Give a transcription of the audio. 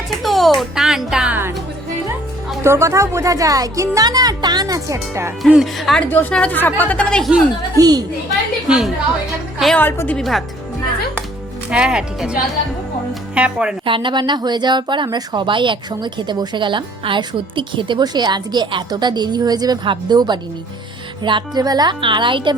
আছে তো টান টান, তোর কথাও বোঝা যায় কিন্তু না না টান আছে একটা। আর জ্যোৎস্নার হচ্ছে সব কথাতে আমাদের হি হি হি। এ অল্প দিবি ভাত। হ্যাঁ হ্যাঁ ঠিক আছে, হ্যাঁ পরে। রান্না বান্না হয়ে যাওয়ার পর আমরা সবাই একসঙ্গে খেতে বসে গেলাম। আর সত্যি খেতে বসে আজকে এতটা দেরি হয়ে যাবে ভাবতেও পারিনি। রাত্রেবেলা 2:30।